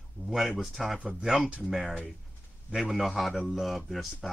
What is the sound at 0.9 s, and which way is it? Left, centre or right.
Speech, centre.